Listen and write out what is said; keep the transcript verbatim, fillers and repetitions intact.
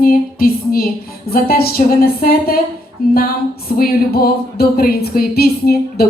Пісні, за те, що ви несете нам свою любов до української пісні, до